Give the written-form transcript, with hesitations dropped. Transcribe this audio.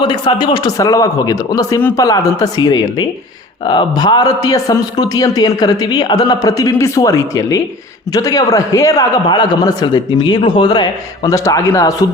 ಹೋಗೋದಕ್ಕೆ ಸಾಧ್ಯವೋ ಅಷ್ಟು ಸರಳವಾಗಿ ಹೋಗಿದ್ರು. ಒಂದು ಸಿಂಪಲ್ ಆದಂಥ ಸೀರೆಯಲ್ಲಿ, ಭಾರತೀಯ ಸಂಸ್ಕೃತಿ ಅಂತ ಏನು ಕರಿತೀವಿ ಅದನ್ನು ಪ್ರತಿಬಿಂಬಿಸುವ ರೀತಿಯಲ್ಲಿ. ಜೊತೆಗೆ ಅವರ ಹೇರ್ ಆಗ ಬಹಳ ಗಮನ ಸೆಳೆದೈತೆ. ನಿಮ್ಗೆ ಈಗಲೂ ಹೋದರೆ ಒಂದಷ್ಟು ಆಗಿನ.